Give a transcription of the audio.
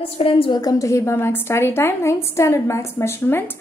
Students, welcome to Hiba Maths Study Time, 9th Standard Maths Measurement.